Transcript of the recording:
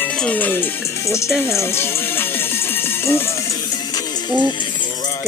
Like, what the hell? Oops. Oops.